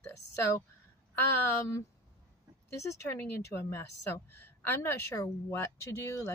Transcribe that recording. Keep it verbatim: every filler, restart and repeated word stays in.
This. So, um, this is turning into a mess. So I'm not sure what to do. Like,